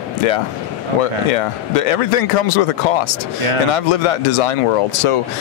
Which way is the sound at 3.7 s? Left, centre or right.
Left.